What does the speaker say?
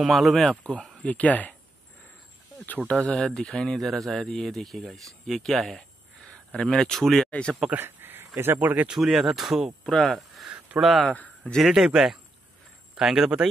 मालूम है आपको ये क्या है? छोटा सा है, दिखाई नहीं दे रहा शायद। ये देखिए गाइस, ये क्या है? अरे मैंने छू लिया, ऐसा पकड़ के छू लिया था तो पूरा थोड़ा जेली टाइप का है। खाएंगे तो बताइए।